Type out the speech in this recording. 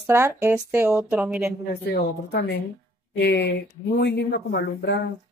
Mostrar este otro, miren. Este otro también, muy lindo como alumbra.